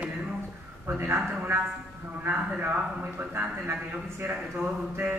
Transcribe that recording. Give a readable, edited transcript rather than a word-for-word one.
Tenemos por delante unas jornadas de trabajo muy importantes en las que yo quisiera que todos ustedes.